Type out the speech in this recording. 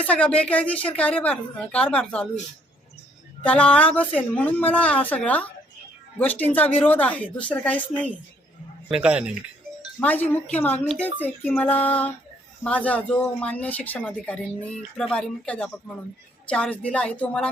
सगळा बेकायदेशीर कारभार चालू आहे, त्याला आळा बसेल म्हणून मला हा सगळा गोष्टींचा विरोध आहे, दुसरं काहीच नाही. आणि काय नेमकी? माझी मुख्य मागणी तेच आहे की मला माझा जो मान्य शिक्षण अधिकाऱ्यांनी प्रभारी मुख्याध्यापक म्हणून चार्ज दिला आहे तो मला.